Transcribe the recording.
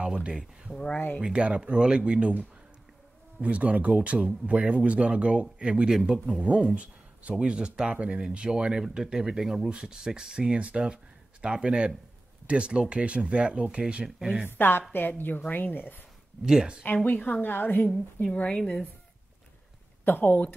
Hour day. Right. We got up early. We knew we was going to go to wherever we was going to go, and we didn't book no rooms. So we was just stopping and enjoying everything on Route 66, seeing stuff, stopping at this location, that location. We stopped at Uranus. Yes. And we hung out in Uranus the whole